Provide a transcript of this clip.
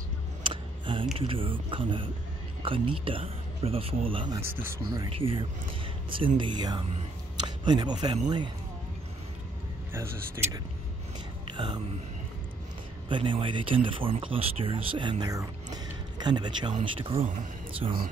Jujuconita brevifolia, that's this one right here. It's in the pineapple family, as is stated. But anyway, they tend to form clusters, and they're kind of a challenge to grow. So.